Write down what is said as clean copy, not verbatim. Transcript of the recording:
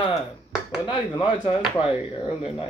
Well, not even our time. It's probably earlier, not.